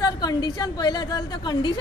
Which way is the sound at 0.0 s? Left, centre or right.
Centre.